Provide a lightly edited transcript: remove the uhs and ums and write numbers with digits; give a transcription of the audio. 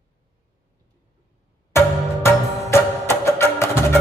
(no speech)